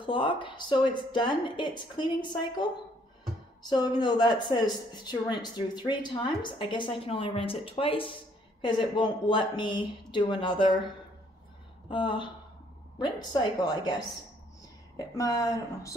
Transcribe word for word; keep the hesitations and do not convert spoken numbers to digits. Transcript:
Clock, so it's done its cleaning cycle. So even though that says to rinse through three times, I guess I can only rinse it twice because it won't let me do another uh, rinse cycle, I guess. It might, I don't know.